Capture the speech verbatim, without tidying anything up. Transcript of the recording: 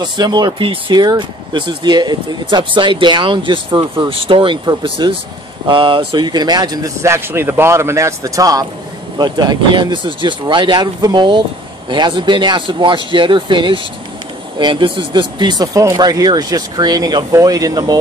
A similar piece here. This is the, it's, it's upside down just for, for storing purposes. Uh, so you can imagine this is actually the bottom and that's the top. But uh, again, this is just right out of the mold. It hasn't been acid washed yet or finished. And this is this piece of foam right here is just creating a void in the mold.